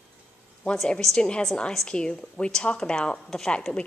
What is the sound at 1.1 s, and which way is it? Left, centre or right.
A woman's voice, centre.